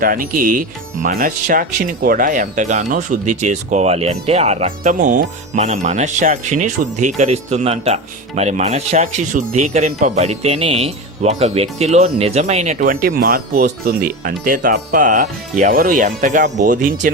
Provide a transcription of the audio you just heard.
మనస్సాక్షిని కూడా ఎంతగానో శుద్ధి చేసుకోవాలి. అంటే ఆ రక్తము మన మనస్సాక్షిని శుద్ధీకరిస్తుందంట. మరి మనస్సాక్షి శుద్ధీకరింపబడితేనే ఒక వ్యక్తిలో నిజమైనటువంటి మార్పు వస్తుంది. అంతే తప్ప ఎవరు ఎంతగా బోధించినా